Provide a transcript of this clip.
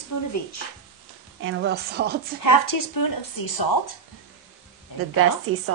Teaspoon of each. And a little salt. Half teaspoon of sea salt. The best sea salt.